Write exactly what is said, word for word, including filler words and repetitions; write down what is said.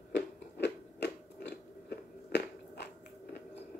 (no speech)